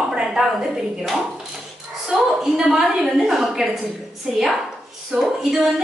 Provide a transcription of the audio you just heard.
காம்பனண்ட்டாக வந்து பிரிக்கிறோம். ஸோ இந்த மாதிரி வந்து நமக்கு கிடைச்சிருக்கு. சரியா? ஸோ இது வந்து